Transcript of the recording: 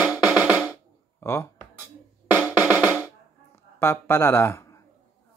Ó. Paparará.